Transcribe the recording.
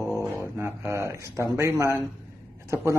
Naka-standby man. Ito po.